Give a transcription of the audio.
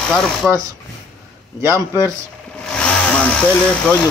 Carpas, jumpers, manteles, rollos.